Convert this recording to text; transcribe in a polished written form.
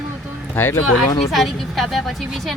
હા, એટલે બોલવાનું જો આટલી સારી ગિફ્ટ આપ્યા પછી બી છે.